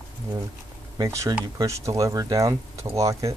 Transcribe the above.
And make sure you push the lever down to lock it.